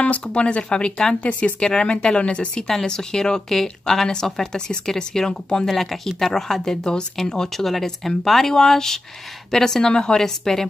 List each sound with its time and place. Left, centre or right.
0.0 s speech: left; by 10.7 s centre